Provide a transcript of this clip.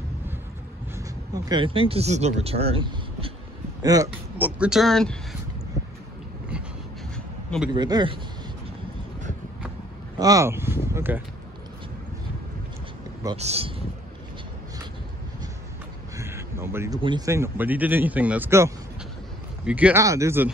Okay, I think this is the return. Yeah, book return. Nobody right there. Oh, okay. Bus. Nobody did anything. Nobody did anything. Let's go. We get out. There's a.